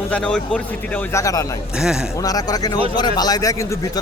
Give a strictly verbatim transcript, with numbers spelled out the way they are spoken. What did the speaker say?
জানে ওই পরিস্থিতিটা ওই জায়গাটা নাই। হ্যাঁ হ্যাঁ। ওনারা করে কেন উপরে ফালাই দেয়, কিন্তু ভিতরে।